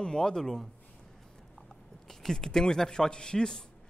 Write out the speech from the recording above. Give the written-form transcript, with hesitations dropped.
Um módulo que tem um snapshot X.